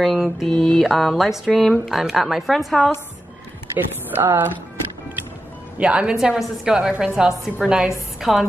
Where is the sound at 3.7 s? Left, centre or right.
Right.